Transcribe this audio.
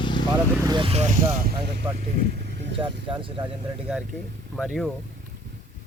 పాలకుర్తి నియోజకవర్గ Congress party incharge Jhansi Rajender Reddy గారికి మరియు.